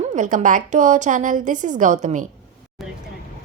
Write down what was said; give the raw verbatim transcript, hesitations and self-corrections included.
Welcome back to our channel. This is Gautami.